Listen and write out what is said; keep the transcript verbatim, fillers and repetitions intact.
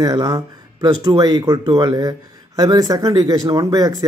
எழுதலாம் plus two y equal twelve. அது மாதிரி second equation one by x.